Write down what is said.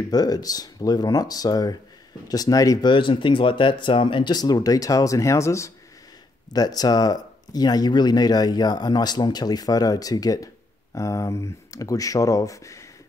Birds, believe it or not. So just native birds and things like that, and just little details in houses that you know, you really need a nice long telephoto to get a good shot of.